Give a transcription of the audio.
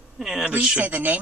And it should Please say the name.